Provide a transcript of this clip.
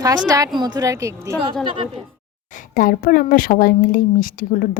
First start মথুরার cake দিয়ে। তারপর আমরা সবাই মিলে এই মিষ্টিগুলোর।